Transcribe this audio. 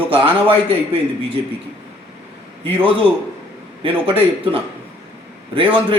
ఒక ఆనవాయితీ అయిపోయింది బీజేపీకి. ఈరోజు నేను ఒకటే చెప్తున్నా, రేవంత్ రెడ్డి.